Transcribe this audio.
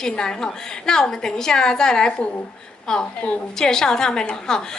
进来哈。那我们等一下再来补介绍他们了哈。